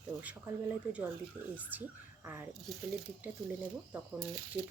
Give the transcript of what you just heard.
তো সকালবেলায় তো জল দিতে এসছি, আর বিকেলের দিকটা তুলে নেব, তখন।